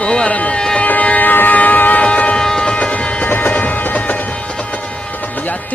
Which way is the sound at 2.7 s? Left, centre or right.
Left.